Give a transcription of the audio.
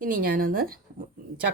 ഇനി ഞാനൊന്ന്.